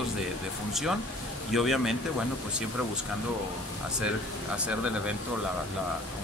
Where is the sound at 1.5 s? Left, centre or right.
Centre.